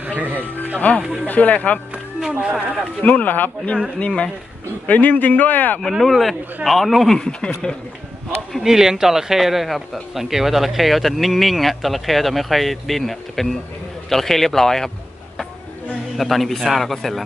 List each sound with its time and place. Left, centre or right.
0.0 s music: right
0.7 s speech: left
3.0 s speech: left
4.0 s speech: left
5.8 s speech: centre
7.2 s speech: centre
8.5 s speech: centre
16.2 s speech: centre